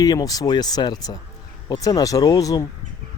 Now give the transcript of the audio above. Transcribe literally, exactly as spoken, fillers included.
В своє серце. Оце наш розум.